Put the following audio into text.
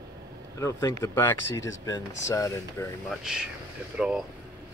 I don't think the back seat has been sat in very much, if at all.